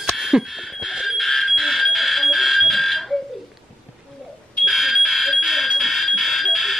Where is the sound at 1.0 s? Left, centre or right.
Centre.